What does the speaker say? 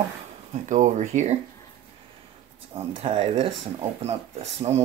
We go over here. Let's untie this and open up the